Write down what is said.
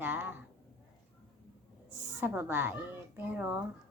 Sa babae. Pero,